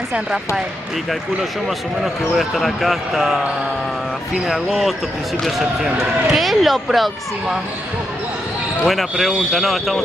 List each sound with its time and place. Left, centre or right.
2.3 s speech: centre
4.5 s speech: centre
8.8 s speech: centre